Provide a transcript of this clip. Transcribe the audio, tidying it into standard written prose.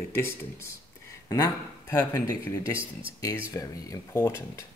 Distance. And that perpendicular distance is very important.